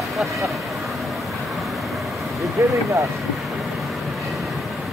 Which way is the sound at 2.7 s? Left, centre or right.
Right.